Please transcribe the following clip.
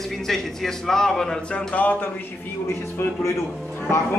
Sfințești și ție slavă înălțăm Tatălui și Fiului și Sfântului Duh. Acum.